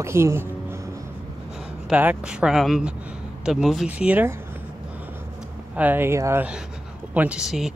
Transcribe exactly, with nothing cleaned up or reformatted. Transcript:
Walking back from the movie theater. I uh, went to see.